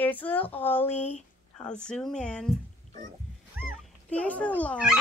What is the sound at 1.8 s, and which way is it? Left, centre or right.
Speech, centre.